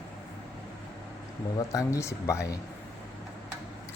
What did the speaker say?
สมมติว่าตั้ง 20 ใบ